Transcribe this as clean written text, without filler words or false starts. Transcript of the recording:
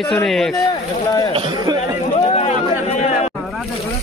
101.